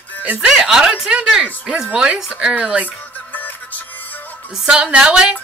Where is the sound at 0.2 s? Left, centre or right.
Right.